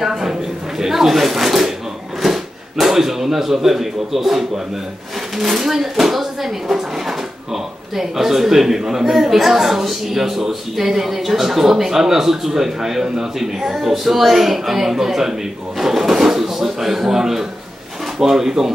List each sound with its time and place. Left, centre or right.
0.0 s a man's voice: centre